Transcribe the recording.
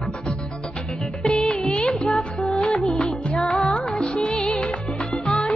প্রেম যখনই আসে।